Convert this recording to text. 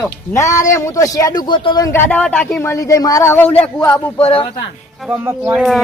ના રે, હું તો શેડું ગોતો તો ને ગાડાવા ટાંકી મળી જાય. મારા હવે લે કુવા આબુ પર. ગામમાં પાણી.